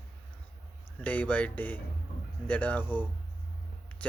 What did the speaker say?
Day by day that I hope.